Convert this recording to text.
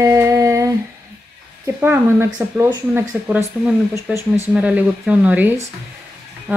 Και πάμε να ξαπλώσουμε, να ξεκουραστούμε, μήπως πέσουμε σήμερα λίγο πιο νωρίς.